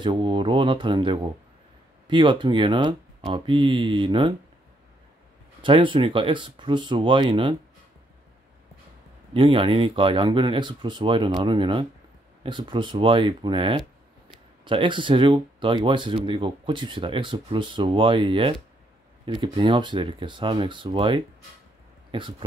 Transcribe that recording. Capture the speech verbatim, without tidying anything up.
제곱으로 나타내면 되고, b 같은 경우에는 어, b는 자연수니까 x 플러스 y는 영이 아니니까 양변을 x 플러스 y로 나누면은 x 플러스 y 분의, 자, x 세제곱 더하기 y 세제곱인데 이거 고칩시다. x 플러스 y에 이렇게 변형합시다. 이렇게 삼 엑스와이 x.